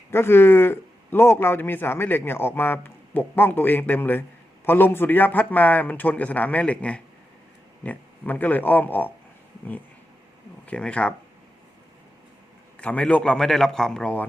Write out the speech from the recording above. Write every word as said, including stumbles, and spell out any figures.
ก็คือโลกเราจะมีสนามแม่เหล็กเนี่ยออกมาปกป้องตัวเองเต็มเลย พอลมสุริยะพัดมามันชนกับสนามแม่เหล็กไง เนี่ยมันก็เลยอ้อมออกนี่ โอเคไหมครับ ทำให้โลกเราไม่ได้รับความร้อน